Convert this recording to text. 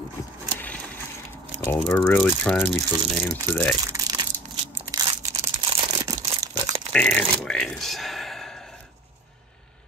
Oh, they're really trying me for the names today. But anyways.